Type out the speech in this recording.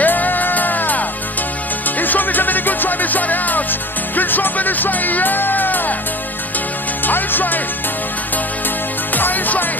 Yeah! It's always having a good time inside the house. Can somebody say yeah? I say.